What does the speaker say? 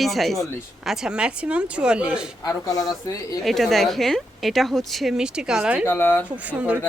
Size. 44। আচ্ছা, maximum 44। আরো colour আছে। এটা দেখেন, এটা হচ্ছে মিষ্টি কালার, খুব সুন্দর।